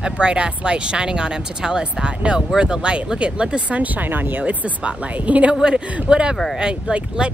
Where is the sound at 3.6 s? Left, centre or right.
Right.